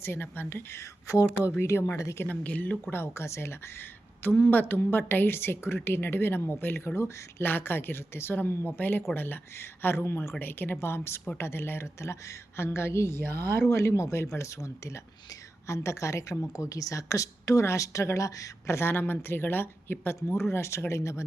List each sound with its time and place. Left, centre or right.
0.0 s a woman's voice: left
1.0 s speech: left
1.5 s a woman's voice: left
2.0 s speech: left
2.2 s speech: left
2.9 s a woman's voice: left
7.4 s a woman's voice: left
16.5 s speech: left
18.8 s a woman's voice: left